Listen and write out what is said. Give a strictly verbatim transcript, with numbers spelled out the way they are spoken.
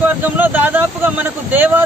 వర్గంలో దాదాపుగా మనకు దేవా.